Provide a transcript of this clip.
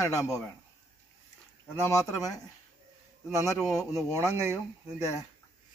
ഇടാൻ പോവുകയാണ്. എന്നാൽ മാത്രമേ ഇത് നന്നായിട്ട് ഒന്ന് ഉണങ്ങുകയും ഇതിന്റെ.